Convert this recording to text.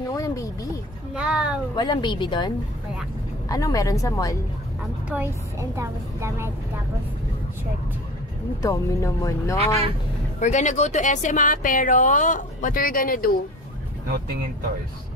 No, ng baby. No. Walang baby doon? Wala. Anong meron sa mall? Toys and tapos damit, tapos shirt. Ang dami naman nun. We're gonna go to SM ah, pero what are you gonna do? No tingin toys.